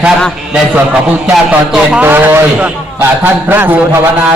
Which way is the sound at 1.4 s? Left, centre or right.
Centre.